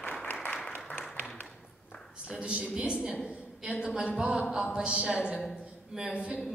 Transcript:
Следующая песня – это мольба о пощаде. Mercy.